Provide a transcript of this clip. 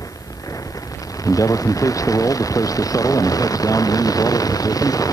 Endeavour completes the roll to place the shuttle in a heads down wings level position.